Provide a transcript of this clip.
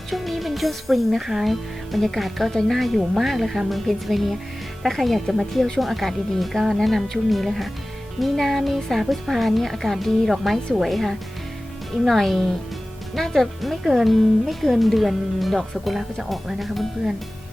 ช่วงนี้เป็นช่วงสปริงนะคะ บรรยากาศก็จะน่าอยู่มากเลยค่ะ เมืองเพนซิลเวเนีย ถ้าใครอยากจะมาเที่ยวช่วงอากาศดีๆ ก็แนะนำช่วงนี้เลยค่ะ มีนาเมษาพฤษภาเนี่ยอากาศดีดอกไม้สวยค่ะ อีกหน่อย น่าจะไม่เกินเดือนหนึ่งดอกซากุระก็จะออกแล้วนะคะเพื่อนๆ